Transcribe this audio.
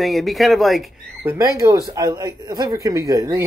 It'd be kind of like with mangoes, the flavor can be good. And then you